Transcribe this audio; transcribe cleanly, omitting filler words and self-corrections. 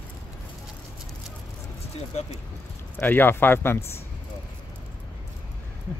It's still a puppy. Yeah, 5 months. Oh.